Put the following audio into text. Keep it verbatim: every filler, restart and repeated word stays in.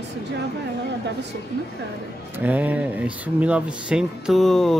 Assediava ela, ela dava soco na cara. É, isso em mil novecentos.